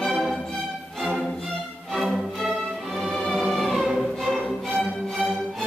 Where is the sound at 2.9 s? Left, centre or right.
Centre.